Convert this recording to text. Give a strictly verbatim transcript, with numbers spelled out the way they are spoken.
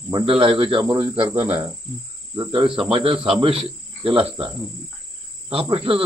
मंडल आयोगाची अंमलबजावणी करताना जर त्यावेळी समाजात समावेश केला असता तर हा प्रश्न.